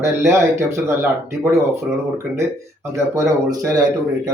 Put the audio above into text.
അവിടെ എല്ലാ ഐറ്റംസും നല്ല അടിപൊളി ഓഫറുകൾ കൊടുക്കുന്നുണ്ട്. അതേപോലെ ഹോൾസെയിലായിട്ടും റീറ്റെയിൽ.